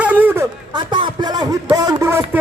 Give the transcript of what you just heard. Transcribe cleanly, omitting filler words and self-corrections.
Mood. आता आपल्याला ही 2 दिवस.